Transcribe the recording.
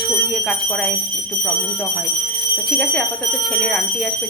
সরিয়ে কাজ করায় একটু প্রবলেম তো হয়। তো ঠিক আছে, আপাতত ছেলের আন্টি আসবে।